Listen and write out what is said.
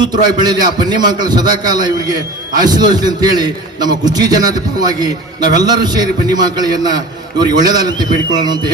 ಸೂತ್ರವಾಗಿ ಬೆಳೀಲಿ. ಆ ಬನ್ನಿ ಮಹಾಂಕಾಳಿ ಸದಾಕಾಲ ಇವರಿಗೆ ಆಶೀರ್ವದಿಸಲಿ ಅಂತೇಳಿ ನಮ್ಮ ಕುಷ್ಟಗಿ ಜನತೆ ಪರವಾಗಿ ನಾವೆಲ್ಲರೂ ಸೇರಿ ಬನ್ನಿ ಮಹಾಂಕಾಳಿಯನ್ನ ಇವರಿಗೆ ಒಳ್ಳೇದಾಗಂತೆ ಬೇಡಿಕೊಳ್ಳೋಣ ಅಂತ.